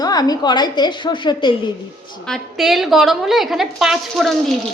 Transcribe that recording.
আমি কড়াইতে সর্ষের তেল দিয়ে দিচ্ছি। আর তেল গরম হলে এখানে 5 ফোড়ন দিয়ে দিচ্ছি।